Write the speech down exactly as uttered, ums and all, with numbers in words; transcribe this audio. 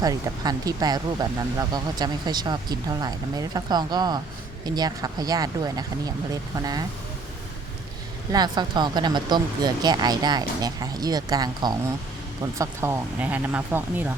ผลิตภัณฑ์ที่แปรรูปแบบนั้น เราก็จะไม่ค่อยชอบกินเท่าไหร่นะเมล็ดฟักทองก็เป็นยาขับพยาธิด้วยนะคะเนี่ยเมล็ดเขานะ รากฟักทองก็นำมาต้มเกลือแก้ไอได้นะคะเยื่อกลางของผลฟักทองนะคะนำมาฟอกนี่เหรอ